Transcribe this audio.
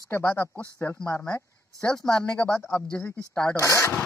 उसके बाद आपको सेल्फ मारना है। सेल्फ मारने के बाद अब जैसे कि स्टार्ट हो गया।